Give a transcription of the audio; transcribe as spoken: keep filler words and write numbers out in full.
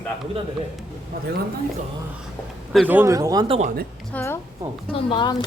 나 거기다 대래. 아, 내가 한다니까. 근데 너는 왜 너가 한다고 안 해? 저요? 어. 전 말하면.